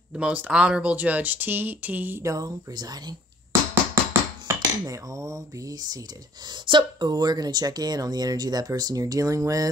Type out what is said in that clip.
The Most Honorable Judge T.T. Dog presiding. You may all be seated. So, we're going to check in on the energy of that person you're dealing with.